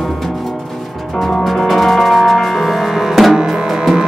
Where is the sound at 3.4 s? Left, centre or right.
Centre.